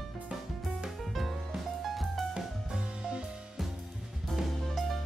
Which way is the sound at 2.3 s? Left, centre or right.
Centre.